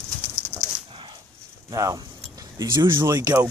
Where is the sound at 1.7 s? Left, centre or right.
Right.